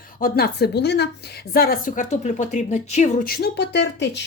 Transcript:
Одна цибулина. Зараз цю картоплю потрібно чи вручну потерти, чи